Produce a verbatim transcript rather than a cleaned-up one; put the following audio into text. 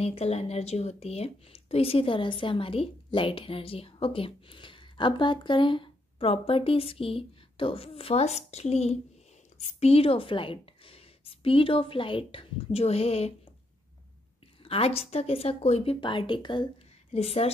Energy होती है। तो इसी तरह से हमारी light energy. Okay, अब बात करें प्रॉपर्टीज़ की, तो firstly speed of light. Speed of light जो है, आज तक ऐसा कोई भी पार्टिकल रिसर्च।